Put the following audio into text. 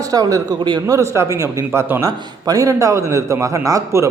மகாராஷ்டிராவில் இருக்கக்கூடிய இன்னொரு ஸ்டாப்பிங் அப்படின்னு பார்த்தோன்னா 12வது நிறுத்தமாக நாக்பூர்.